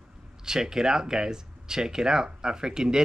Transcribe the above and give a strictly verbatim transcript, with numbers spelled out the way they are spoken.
Check it out, guys. Check it out. I freaking did.